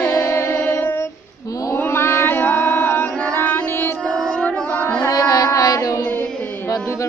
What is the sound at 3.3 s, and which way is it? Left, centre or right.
Music, left.